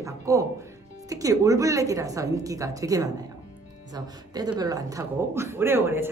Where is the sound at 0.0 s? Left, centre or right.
Centre.